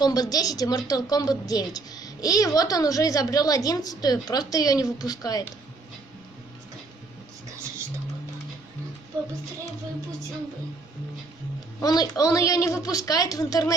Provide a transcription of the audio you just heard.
Kombat 10 и Mortal Kombat 9. И вот он уже изобрел 11-ю, просто ее не выпускает. Скажи, чтобы побыстрее выпустил бы. Он ее не выпускает в интернете.